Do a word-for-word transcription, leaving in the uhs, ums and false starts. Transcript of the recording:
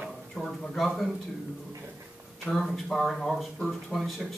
George McGuffin to a term expiring August first, twenty sixteen.